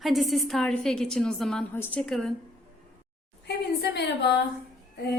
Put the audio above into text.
Hadi siz tarife geçin o zaman. Hoşçakalın. Hepinize merhaba.